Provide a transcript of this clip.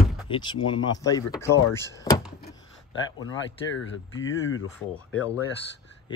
It's one of my favorite cars. That one right there is a beautiful LS.